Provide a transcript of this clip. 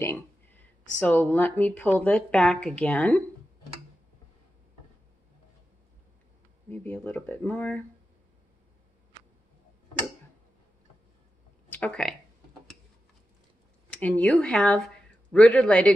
So let me pull that back again. Maybe a little bit more. Okay. And you have Rutilated